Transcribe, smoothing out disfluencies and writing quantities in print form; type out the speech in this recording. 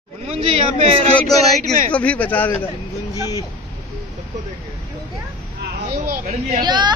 मुनमुन जी यहाँ पे राइट में, राइट में। किसको भी बचा देता। मुनमुन जी। मैडम जी यहाँ।